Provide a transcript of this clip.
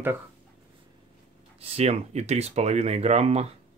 7 и 3,5 грамма.